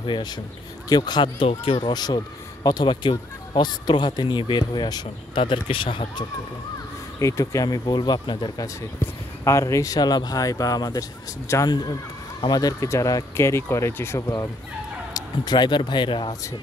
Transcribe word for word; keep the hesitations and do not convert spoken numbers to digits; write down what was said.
হয়ে আসুন। কেউ খাদ্য, কেউ রসদ, অথবা কেউ অস্ত্র হাতে নিয়ে বের হয়ে আসুন, তাদেরকে সাহায্য করুন। এইটুকু আমি বলবো আপনাদের কাছে। আর রিকশাওয়ালা ভাই বা আমাদের যান, আমাদেরকে যারা ক্যারি করে যেসব ড্রাইভার ভাইরা আছেন।